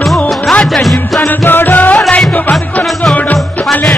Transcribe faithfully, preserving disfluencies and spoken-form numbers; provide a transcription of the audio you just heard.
రాజహింసను జోడు, రైతు బతుకును జోడు, పల్లె.